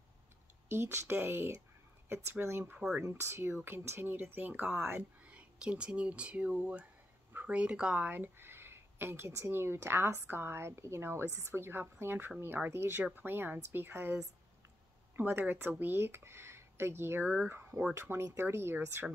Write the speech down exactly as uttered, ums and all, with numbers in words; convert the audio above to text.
Each day, it's really important to continue to thank God, continue to pray to God, and continue to ask God, you know, is this what you have planned for me? Are these your plans? Because whether it's a week, a year, or twenty, thirty years from